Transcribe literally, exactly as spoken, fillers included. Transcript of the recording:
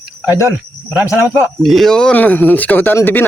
Idol, maraming salamat po. Yun, si Kapitan Divina.